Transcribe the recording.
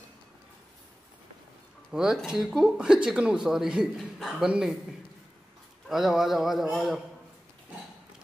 वो चीकू चिकनू सॉरी बन्नी, आ जाओ आ जाओ आ जाओ आ जाओ।